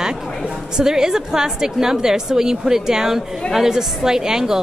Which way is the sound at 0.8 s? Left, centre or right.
Centre.